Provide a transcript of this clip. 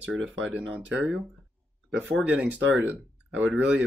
Certified in Ontario. Before getting started, I would really